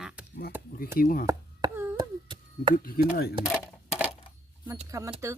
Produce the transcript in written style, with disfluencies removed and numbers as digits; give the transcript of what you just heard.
มามันคิ้วฮะ มันตึกกินได้อันนี้ มันคำมันตึก